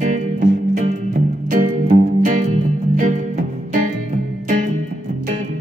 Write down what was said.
(no speech)